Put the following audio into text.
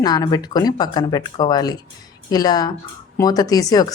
నానబెట్టుకొని పక్కన పెట్టుకోవాలి. ఇలా మూత తీసి ఒక